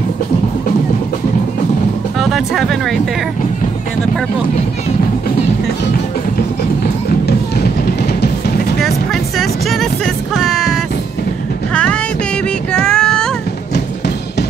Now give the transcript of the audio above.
Oh, that's heaven right there in the purple. There's Princess Genesis class. Hi, baby girl.